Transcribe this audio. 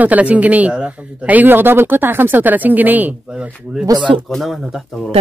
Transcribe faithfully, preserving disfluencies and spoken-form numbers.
وتلاتين جنيه. هيجوا ياخدوها بالقطعه خمسة وتلاتين جنيه. أيوه، بصوا. القناة وإحنا تحت أمرك.